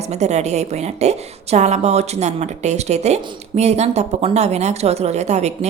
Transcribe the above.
అయితే రెడీ అయిపోయినట్టే. చాలా బాగా వచ్చింది అనమాట టేస్ట్ అయితే. మీరు కానీ తప్పకుండా ఆ వినాయక చవితి రోజు అయితే ఆ విఘ్నేశ్వర.